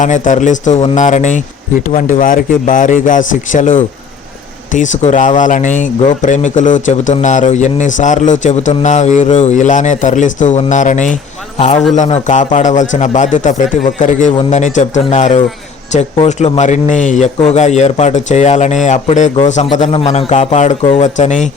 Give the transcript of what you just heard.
తరలిస్తూ ఉన్నారని, ఇటువంటి వారికి భారీగా శిక్షలు తీసుకురావాలని గో ప్రేమికులు చెబుతున్నారు. ఎన్నిసార్లు చెబుతున్నా వీరు ఇలానే తరలిస్తూ ఉన్నారని, ఆవులను కాపాడవలసిన బాధ్యత ప్రతి ఒక్కరికి ఉందని చెబుతున్నారు. చెక్ పోస్టులు మరిన్ని ఎక్కువగా ఏర్పాటు చేయాలని, అప్పుడే గో సంపదను మనం కాపాడుకోవచ్చని.